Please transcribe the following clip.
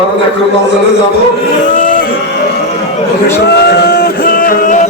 এখন বাজারে যাবো, অনেক সময়।